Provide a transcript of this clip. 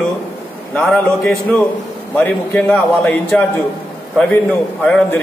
నారా లోకేష్ ను మరి ముఖ్యంగా వాళ్ళ ఇన్ఛార్జ్ ప్రవీణ్ ను అడగడం జరిగింది.